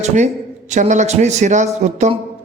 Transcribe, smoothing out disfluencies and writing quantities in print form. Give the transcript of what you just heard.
Lakshmi, Chennalakshmi, Siraj, Uttam.